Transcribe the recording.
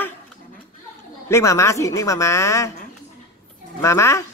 เรียกหมาม้าสิเรียกหมาม้า มาม้า